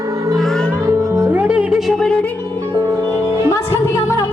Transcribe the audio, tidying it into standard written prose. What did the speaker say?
Ready ready, সবাই ready? মাঝখান থেকে আমার।